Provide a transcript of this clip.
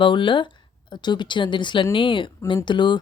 బౌల్లో చూపించిన దినుసులన్నీ మెంతులు,